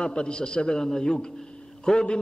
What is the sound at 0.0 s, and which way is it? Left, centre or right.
A man's voice, left.